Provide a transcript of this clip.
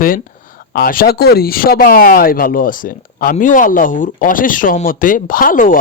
আশা করি সবাই ভালো আছেন। আমিও আল্লাহর অশেষ রহমতে ভালো।